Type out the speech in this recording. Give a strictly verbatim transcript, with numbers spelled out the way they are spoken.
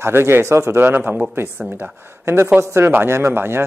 다르게 해서 조절하는 방법도 있습니다. 핸드 퍼스트를 많이 하면 많이